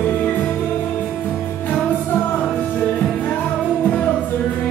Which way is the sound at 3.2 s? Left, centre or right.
Left.